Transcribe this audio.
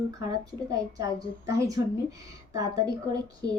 খারাপ ছিল, তাই জন্যে তাড়াতাড়ি করে খেয়ে।